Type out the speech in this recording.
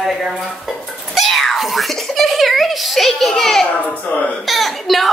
Grandma. You hear it shaking it. No.